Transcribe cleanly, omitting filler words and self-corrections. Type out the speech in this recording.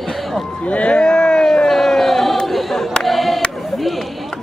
Yeah.